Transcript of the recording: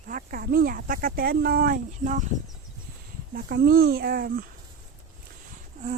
ผักกะมีหญ้าตั๊กแตนน้อยเนาะ แล้วก็มี